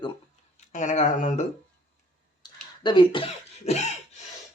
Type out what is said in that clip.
അങ്ങനെ കാണുന്നുണ്ട്. The wheel.